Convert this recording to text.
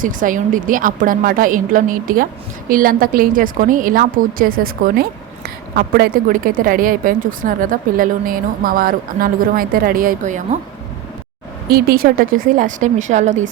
6 అయి ఉండిద్ది అప్పుడు అనమాట. ఇంట్లో నీట్గా ఇల్లంతా క్లీన్ చేసుకొని ఇలా పూజ చేసేసుకొని అప్పుడైతే గుడికైతే రెడీ అయిపోయాము. చూస్తున్నారు కదా, పిల్లలు, నేను, మా వారు నలుగురు అయితే రెడీ అయిపోయాము. ఈ టీ షర్ట్ వచ్చేసి లాస్ట్ టైం విశాల్లో.